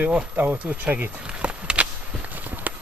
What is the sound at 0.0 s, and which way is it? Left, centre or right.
Speech, right.